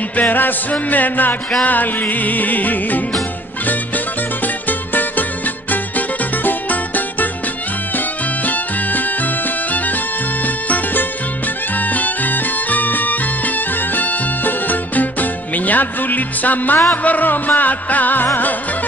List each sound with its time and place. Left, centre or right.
0.1 s music: left
8.5 s music: left